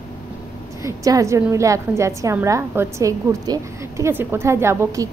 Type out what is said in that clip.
চারজন মিলে এখন যাচ্ছি আমরা হচ্ছে ঘুরতে, ঠিক আছে। কোথায় যাব কি।